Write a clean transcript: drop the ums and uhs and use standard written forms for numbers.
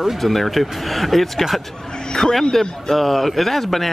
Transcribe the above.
Birds in there too. It's got creme de, it has banana.